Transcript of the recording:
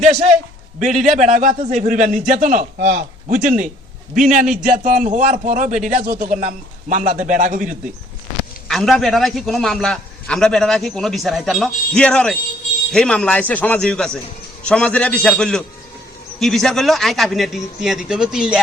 দেশে বেডিরা বেড়া হাতে যে পরিমাণ নির্যাতন, বুঝছেন নি? বিনা নির্যাতন হওয়ার পরও বেডিরা যৌতুকের নাম মামলাতে বেড়াগো বিরুদ্ধে। আমরা বেড়া রাখি কোনো মামলা, আমরা বেড়া রাখি কোনো বিচার হাইতাম না। হিয়ার হরে সেই মামলা আইছে সমাজের কাছে, সমাজের বিচার করলো। কি বিচার করলো? আই কাবিনে টিয়া দিতে হবে 3 লাখ।